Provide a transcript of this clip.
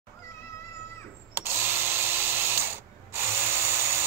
(no speech)